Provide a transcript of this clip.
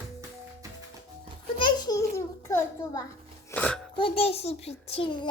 후레쉬 좀 켜줘봐. 후레쉬 비칠래.